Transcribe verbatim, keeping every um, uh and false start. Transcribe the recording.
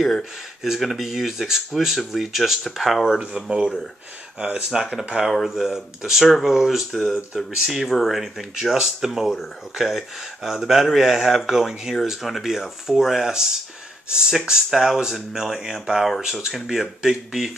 Here is gonna be used exclusively just to power the motor. Uh, it's not gonna power the, the servos, the, the receiver, or anything, just the motor, okay? Uh, the battery I have going here is gonna be a four S six thousand milliamp hour, so it's gonna be a big beefy